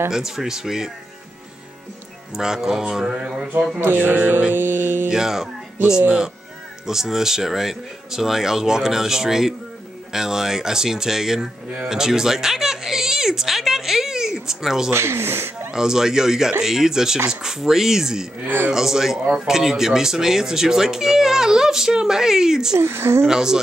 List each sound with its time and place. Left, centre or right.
0.1 s speech: centre
2.3 s speech: centre
3.2 s mantra: centre
3.8 s speech: right
5.1 s speech: centre
14.9 s speech: right
15.7 s speech: centre
18.4 s speech: right
18.7 s speech: centre
22.8 s speech: right
23.2 s speech: centre